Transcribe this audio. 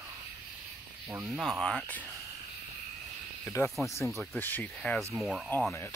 Or not. It definitely seems like this sheet has more on it.